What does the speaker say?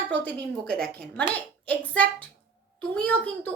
প্রতিবিম্বকে দেখেন, মানে এক্স্যাক্ট তুমিও কিন্তু।